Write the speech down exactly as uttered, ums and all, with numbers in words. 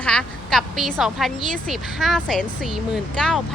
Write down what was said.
นะคะกับปี สองพันยี่สิบ ห้าแสนสี่หมื่นเก้าพัน